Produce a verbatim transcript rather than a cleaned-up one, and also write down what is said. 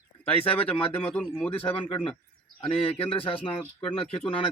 ताईसाहेबाच्या माध्यमातून मोदी साहेबांकडनं आणि केंद्र शासनाकडनं खेचून आणायचा.